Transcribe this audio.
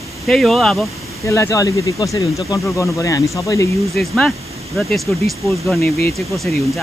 त्यही हो, अब त्यसलाई चाहिँ अलिकति कसरी हुन्छ कन्ट्रोल गर्नु पऱ्यो हामी सबैले युजेसमा, र त्यसको डिस्पोज गर्ने वे चाहिँ कसरी हुन्छ।